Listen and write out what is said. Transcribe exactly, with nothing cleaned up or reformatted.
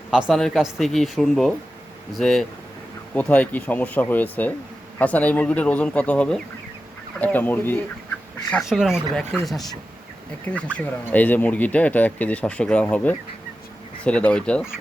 হাসানের কাছ থেকেই শুনবো যে কোথায় কি সমস্যা হয়েছে। হাসান, এই মুরগিটার ওজন কত হবে? একটা মুরগি সাতশো গ্রাম হতে হবে, এক কেজি সাতশো, এক কেজি সাতশো গ্রাম। এই যে মুরগিটা, এটা এক কেজি সাতশো গ্রাম হবে। ছেড়ে দাও এটা।